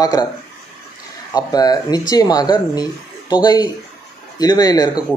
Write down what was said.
பார்க்குறார். அப்போ நிச்சயமாக தொகை இழுவையில் இருக்கக்கூடிய.